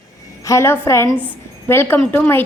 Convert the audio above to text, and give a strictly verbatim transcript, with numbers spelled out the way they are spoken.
Hello friends, welcome to my.